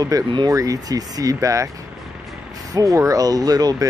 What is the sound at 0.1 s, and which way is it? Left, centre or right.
Speech, right.